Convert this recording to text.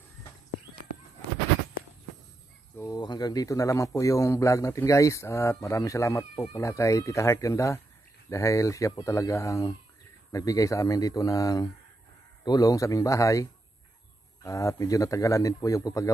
So hanggang dito na lamang po yung vlog natin, guys. At maraming salamat po pala kay Tita Heart Ganda dahil siya po talaga ang nagbigay sa amin dito ng tulong sa aming bahay. At medyo natagalan din po yung pagpagawa.